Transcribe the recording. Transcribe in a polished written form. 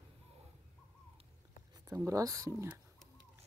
Estão grossinhas.